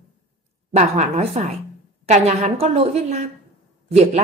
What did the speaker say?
Bà Họa nói phải, cả nhà hắn có lỗi với Lan. Việc Lan.